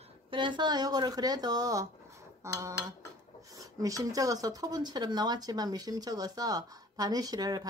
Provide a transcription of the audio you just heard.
그래서 요거를 그래도 미심 적어서 토분처럼 나왔지만 미심 적어서 바니쉬를.